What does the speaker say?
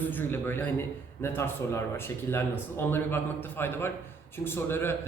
Ucuyla böyle hani ne tarz sorular var, şekiller nasıl, onlara bir bakmakta fayda var. Çünkü soruları